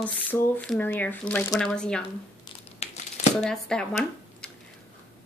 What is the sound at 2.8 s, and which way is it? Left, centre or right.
Crumpling, left.